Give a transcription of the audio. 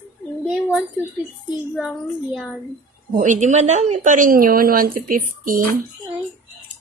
Hindi, 1 to 50 lang yan. Oh, hindi madami pa rin yun. 1 to 50. Ay.